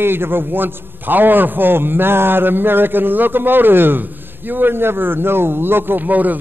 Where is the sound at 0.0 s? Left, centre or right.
Right.